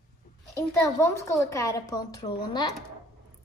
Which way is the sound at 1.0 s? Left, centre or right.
Centre.